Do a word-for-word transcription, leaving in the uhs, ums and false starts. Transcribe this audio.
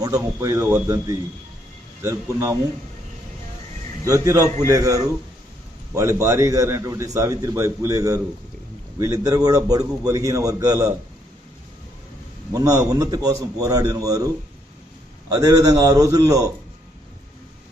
నూట ముప్పై ఐదవ వర్ధంతి జరుపుకున్నాము. జ్యోతిరావు పూలే గారు, వాళ్ళ భార్య గారైనటువంటి సావిత్రిబాయి పూలే గారు, వీళ్ళిద్దరు కూడా బడుగు బలహీన వర్గాల ఉన్న ఉన్నతి కోసం పోరాడిన వారు. అదేవిధంగా ఆ రోజుల్లో.